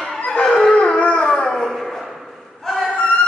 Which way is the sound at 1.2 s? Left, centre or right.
Centre.